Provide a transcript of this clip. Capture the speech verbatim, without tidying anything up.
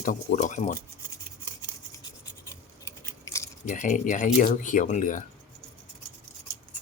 ต้องขูดออกให้หมด อย่าให้อย่าให้เยื่อเขียวมันเหลือ